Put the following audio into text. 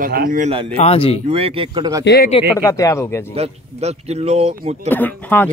ला ले। हाँ जी। यू 1 एकड़ का। 1 एकड़ का तैयार हो गया जी। 10-10 किलो मूत्र। हाँ।